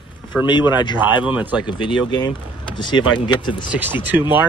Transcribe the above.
For me, when I drive them, it's like a video game to see if I can get to the 62 mark.